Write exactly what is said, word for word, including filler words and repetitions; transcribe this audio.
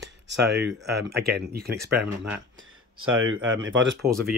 So um, again, you can experiment on that. So um, if I just pause the video.